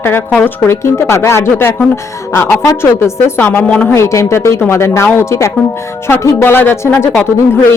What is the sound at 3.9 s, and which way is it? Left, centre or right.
A woman's voice, left.